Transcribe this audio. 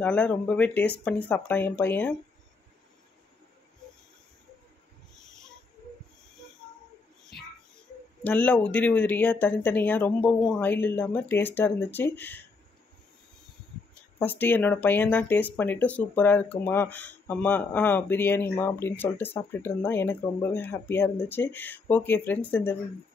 நல்லா ரொம்பவே டேஸ்ட் பண்ணி சாப்பிட்டான் என் பையன். நல்லா உதிரி உதிரியாக தனித்தனியாக ரொம்பவும் ஆயில் இல்லாமல் டேஸ்ட்டாக இருந்துச்சு. ஃபஸ்ட்டு என்னோடய பையன்தான் டேஸ்ட் பண்ணிவிட்டு சூப்பராக இருக்குமா அம்மா, பிரியாணிம்மா அப்படின்னு சொல்லிட்டு சாப்பிட்டுட்டு இருந்தான். எனக்கு ரொம்பவே ஹாப்பியாக இருந்துச்சு. ஓகே ஃப்ரெண்ட்ஸ், இந்த